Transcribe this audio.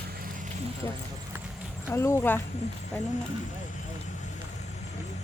เอาลูกล่ะไปนู่นละ